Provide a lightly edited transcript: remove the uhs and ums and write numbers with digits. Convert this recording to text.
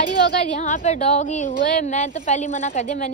अगर यहाँ पे डॉगी हुए, मैं तो पहले मना कर दिया, मैं।